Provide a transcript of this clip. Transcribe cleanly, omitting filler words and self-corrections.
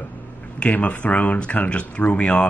Game of Thrones kind of just threw me off.